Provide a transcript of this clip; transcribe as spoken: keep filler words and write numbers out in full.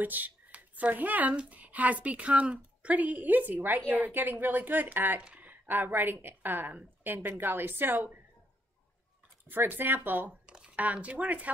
Which for him has become pretty easy, right? Yeah. You're getting really good at uh, writing um, in Bengali. So, for example, um, do you want to tell